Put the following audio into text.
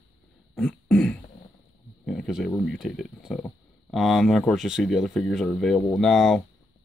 Yeah, because they were mutated. So, and of course, you see the other figures are available now.